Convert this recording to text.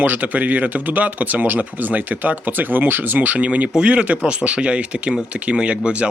Можете перевірити в додатку, це можна знайти так. По цих ви змушені мені повірити, просто що я їх такими якби взяв.